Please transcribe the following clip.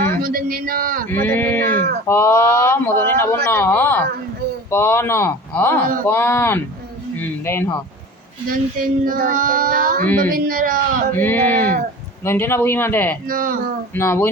Modonne no. Po, modonne no bo no. Po no. O, pon. Den ho. Donte no. Bobinno ro. Donte no bo hi made? No. No bo.